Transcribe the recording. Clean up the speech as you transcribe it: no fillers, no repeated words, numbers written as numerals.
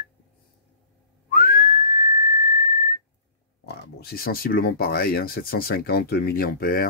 Voilà, bon, c'est sensiblement pareil, hein, 750 mA.